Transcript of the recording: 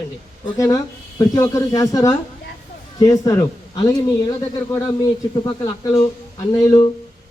ఓకేనా? ప్రతి ఒక్కరు చేస్తారా? చేస్తారు. అలాగే మీ ఇళ్ల దగ్గర కూడా మీ చుట్టుపక్కల అక్కలు, అన్నయ్యలు,